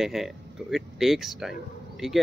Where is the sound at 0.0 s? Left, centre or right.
Centre.